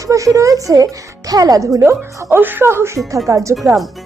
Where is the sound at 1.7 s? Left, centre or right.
Right.